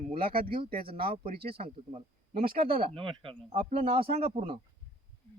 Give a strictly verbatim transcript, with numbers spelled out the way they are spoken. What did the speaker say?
मुलाखत घेऊ, त्याचं नाव परिचय सांगतो तुम्हाला. नमस्कार दादा. नमस्कार नमस्कार. आपलं नाव सांगा पूर्ण.